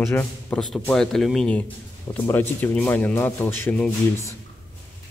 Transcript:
Уже проступает алюминий. Вот обратите внимание на толщину гильз.